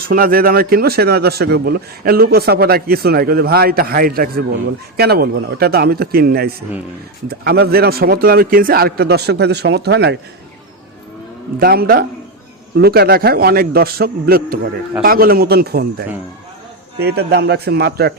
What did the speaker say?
সোনা যে দামে কিনবো সে দামে দর্শককে বলবো। এ লুকো চাপা কিছু নাই, যে ভাই এটা হাইট রাখছে বলবো না। কেন বলবো না? ওটা তো আমি তো কিনে আইছি, আমার যেরকম সমর্থ আমি কিনছি, আরেকটা দর্শক ভাইদের সমর্থ হয় না, দামটা লুকা রাখায় অনেক দর্শক বিরক্ত করে, পাগলের মতন ফোন দেয়। তো এটার দাম রাখছে মাত্র 1।